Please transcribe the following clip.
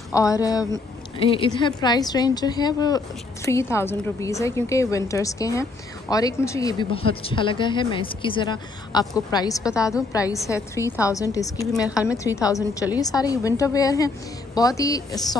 और इधर price range जो है वो 3000 रुपीज़ है क्योंकि ये विंटर्स के हैं। और एक मुझे ये भी बहुत अच्छा लगा है, मैं इसकी ज़रा आपको प्राइस बता दूं। प्राइस है 3000, इसकी भी मेरे ख्याल में 3000 चलिए। सारे विंटर वेयर हैं, बहुत ही।